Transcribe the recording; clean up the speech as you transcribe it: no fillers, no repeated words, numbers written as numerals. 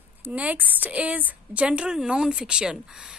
Next is general non-fiction.